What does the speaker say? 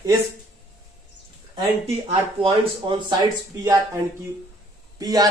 S and T are points on sides PR and Q, PR।